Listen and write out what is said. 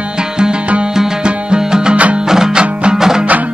(no speech)